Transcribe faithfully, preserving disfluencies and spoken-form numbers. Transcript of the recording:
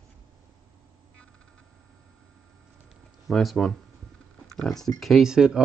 Nice one. That's the case hit.